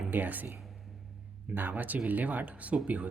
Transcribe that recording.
असे. नावाची विल्हेवाट सोपी होते.